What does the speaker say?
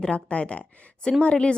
ಎದುರಾಗ್ತಾ ಇದೆ. Cinema release.